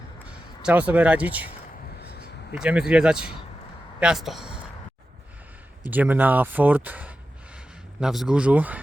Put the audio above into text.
Trzeba sobie radzić. Idziemy zwiedzać miasto. Idziemy na fort na wzgórzu.